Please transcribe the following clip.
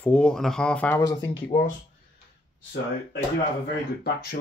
4.5 hours, I think it was. So they do have a very good battery.